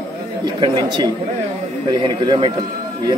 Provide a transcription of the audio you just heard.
ఇక్కడి నుంచి 15 కిలోమీటర్లు.